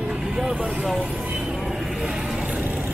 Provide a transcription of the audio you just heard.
Дигар барграв.